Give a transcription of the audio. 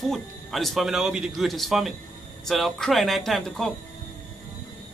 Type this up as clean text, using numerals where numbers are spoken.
Food. And this famine will be the greatest famine. So now crying at time to come.